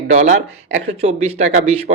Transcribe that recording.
Dollar 124 টাকা 20।